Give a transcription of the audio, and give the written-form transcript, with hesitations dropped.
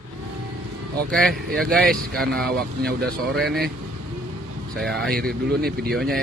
Oke ya guys, karena waktunya udah sore nih, saya akhiri dulu nih videonya.